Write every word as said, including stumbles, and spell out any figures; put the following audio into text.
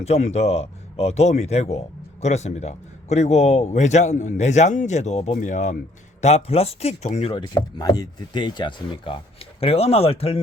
좀 더 어, 도움이 되고 그렇습니다. 그리고 외장 내장재도 보면 다 플라스틱 종류로 이렇게 많이 되어 있지 않습니까? 그리고 음악을 틀.